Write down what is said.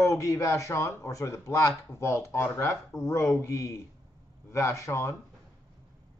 Rogie Vachon, or sorry, the Black Vault autograph, Rogie Vachon.